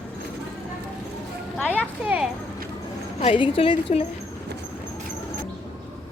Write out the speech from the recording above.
গাড়ি আসছে। আর এদিকে চলে, এদিকে চলে।